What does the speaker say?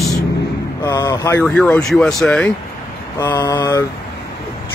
Hire Heroes USA.